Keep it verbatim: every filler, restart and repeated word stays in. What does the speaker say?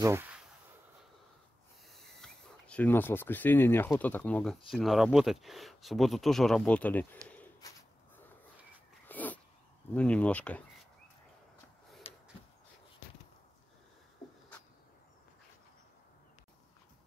Сегодня у нас воскресенье, неохота так много сильно работать. В субботу тоже работали. Ну, немножко.